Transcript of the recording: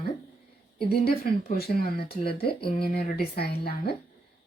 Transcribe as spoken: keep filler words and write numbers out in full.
ഇതിന്റെ front portion വന്നിട്ടുള്ളത് ഇങ്ങനെ ഒരു ഡിസൈനിലാണ്.